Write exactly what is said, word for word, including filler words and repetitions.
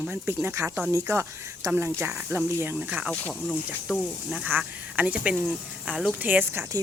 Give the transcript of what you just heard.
บ้านปิกนะคะ ตอนนี้ก็กำลังจะลำเลียงนะคะ เอาของลงจากตู้นะคะ อันนี้จะเป็นอ่าลูก test ค่ะที่